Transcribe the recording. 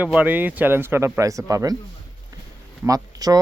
একেবারেই চ্যালেঞ্জ করা প্রাইসে পাবেন মাত্র।